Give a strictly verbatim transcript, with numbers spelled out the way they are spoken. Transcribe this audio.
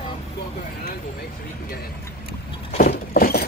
Got to go at an angle, mate, so he can get in.